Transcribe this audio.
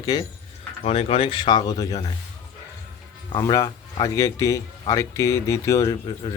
অনেক অনেক স্বাগত জানাই। আমরা আজকে আরেকটি দ্বিতীয়।